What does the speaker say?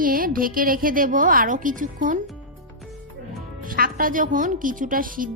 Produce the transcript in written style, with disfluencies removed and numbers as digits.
ঢেকে রেখে দেব আরও কিছুক্ষণ। শাকটা যখন কিছুটা সিদ্ধ।